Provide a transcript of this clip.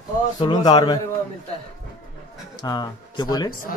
सोलुंगधार में। मिलता है। हाँ, क्या बोले?